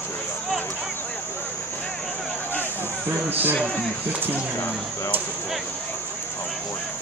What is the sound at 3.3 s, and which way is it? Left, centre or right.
Speech, right.